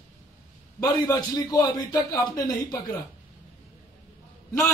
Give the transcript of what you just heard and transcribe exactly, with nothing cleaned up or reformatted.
बड़ी मछली को अभी तक आपने नहीं पकड़ा ना।